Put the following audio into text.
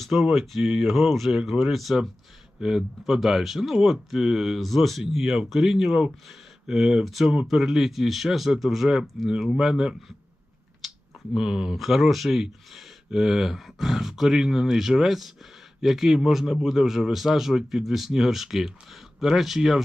Використовувати його вже, як говориться, подальше. Ну от, з осені я вкорінював в цьому перліті. Зараз це вже у мене хороший вкорінений живець, який можна буде вже висаджувати під весні горшки. До речі, я